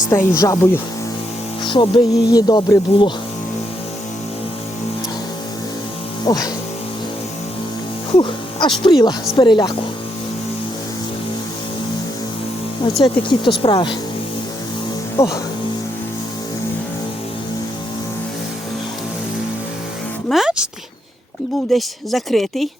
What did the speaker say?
З тією жабою, щоби її добре було. Ой. Фух, аж пріла з переляку. Оце такі то справи. О. Бачите, був десь закритий.